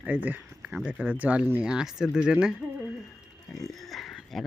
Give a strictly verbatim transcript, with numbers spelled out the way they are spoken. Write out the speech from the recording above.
এই যে কাঁধে করে জল নিয়ে আসছে দুজনে। এই।